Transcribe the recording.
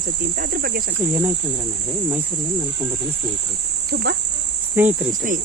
ಸುದ್ದಿ ಅಂತ ಅದ್ರ ಬಗ್ಗೆ ಸ್ವಲ್ಪ. ಏನಾಯ್ತು ಅಂದ್ರೆ, ನನಗೆ ಮೈಸೂರಿನಲ್ಲಿ ನನ್ನ ತುಂಬ ಜನ ಸ್ನೇಹಿತರು. ತುಂಬಾ ಸ್ನೇಹಿತರಿದ್ದರು.